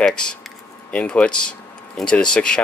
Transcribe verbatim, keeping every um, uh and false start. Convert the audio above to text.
X inputs into the six channel.